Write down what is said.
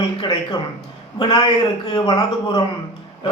கிடைக்கும். விநாயகருக்கு வலதுபுறம்.